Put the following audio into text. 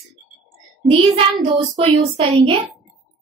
These and those को use करेंगे।